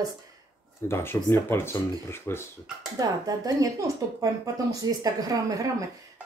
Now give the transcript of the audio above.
Да, чтобы мне пальцем не пришлось. Да, нет, ну, потому что здесь так граммы-граммы.